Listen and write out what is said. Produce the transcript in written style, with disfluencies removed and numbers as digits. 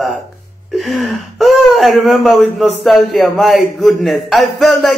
Back. Oh, I remember with nostalgia, my goodness. I felt like